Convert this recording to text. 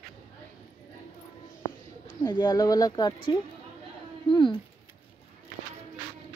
এই যে অ্যালোভেরা কাটছি।